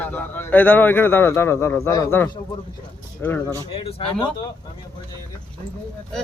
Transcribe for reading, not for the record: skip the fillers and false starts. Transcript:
এই দাঁড়াও, এখানে দাঁড়াও, দাঁড়াও, দাঁড়াও, দাঁড়াও, দাঁড়াও, এখানে দাঁড়াও।